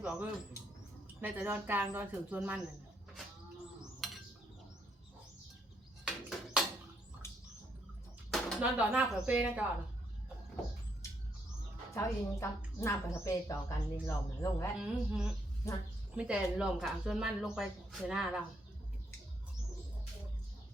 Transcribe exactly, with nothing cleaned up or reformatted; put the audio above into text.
บอกคือ ได้แต่ดอนกลางดอนถึงส่วนมันน่ะ นอนต่อหน้าเผลอเป้นะจอนะ เช้าอินกับน้ำกับสเปรย์ต่อกันนี่ลอมนะลงแล้ว อือหือ นะ มีแต่ลมค่ะส่วนมันลงไปเสหน้าเรา